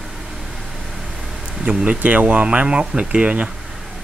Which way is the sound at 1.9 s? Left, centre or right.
Right.